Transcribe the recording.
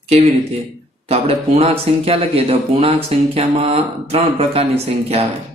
કેવી રીતે? તો આપણે પૂર્ણાંક સંખ્યા લખીએ તો પૂર્ણાંક સંખ્યામાં ત્રણ પ્રકારની સંખ્યા આવે.